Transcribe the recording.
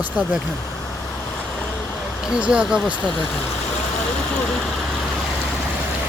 অবস্থা দেখেন, কি যে এক অবস্থা দেখেন।